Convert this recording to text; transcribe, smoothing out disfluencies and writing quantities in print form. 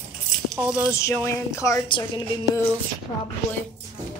All those Joann carts are going to be moved, probably.